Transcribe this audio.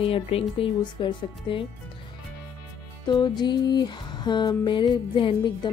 या ड्रिंक में यूज़ कर सकते हैं। तो जी हाँ, मेरे जहन में एकदम।